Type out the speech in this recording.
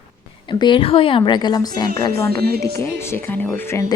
বের হয়ে আমরা গেলাম সেন্ট্রাল লন্ডনের দিকে, সেখানে ওর ফ্রেন্ডদের।